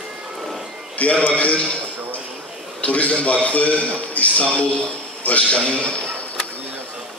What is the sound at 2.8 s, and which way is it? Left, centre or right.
A man's voice, left.